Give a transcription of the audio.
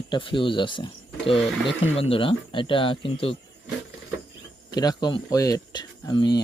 একটা ফিউজ আছে। তো দেখুন বন্ধুরা, এটা কিন্তু কীরকম ওয়েট আমি।